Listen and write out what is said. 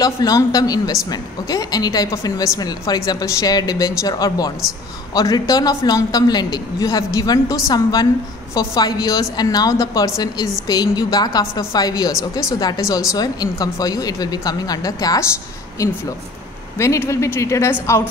Of long-term investment, okay, any type of investment, for example share, debenture or bonds, or return of long-term lending. You have given to someone for 5 years and now the person is paying you back after 5 years, okay, so that is also an income for you. It will be coming under cash inflow. When it will be treated as outflow?